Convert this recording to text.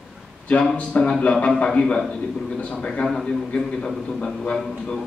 Jam 7.30 pagi, Pak. Jadi perlu kita sampaikan, nanti mungkin kita butuh bantuan untuk